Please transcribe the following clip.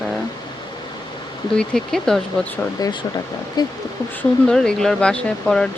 2 থেকে 10 বছর 150 টাকা। ওকে, তো খুব সুন্দর রেগুলার বাসায় পরার।